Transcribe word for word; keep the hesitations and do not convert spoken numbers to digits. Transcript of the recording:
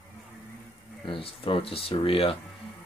Let's throw it to Soria.